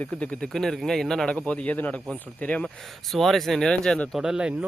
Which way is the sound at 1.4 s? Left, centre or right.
Left.